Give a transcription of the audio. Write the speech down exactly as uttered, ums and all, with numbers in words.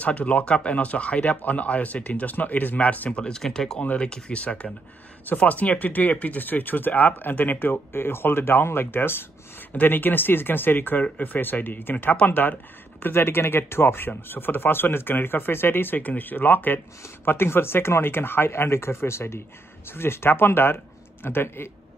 How to lock up and also hide up on i O S eighteen. Just now it is mad simple. It's gonna take only like a few seconds. So first thing you have to do, you have to just choose the app and then you have to hold it down like this. And then you're gonna see it's gonna say require Face I D. You're gonna tap on that. After that, you're gonna get two options. So for the first one, it's gonna require Face I D, so you can lock it. But I think for the second one, you can hide and require Face I D. So if you just tap on that, and then it,